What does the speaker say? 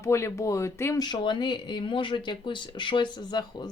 Полі бою тим, що вони можуть якусь щось.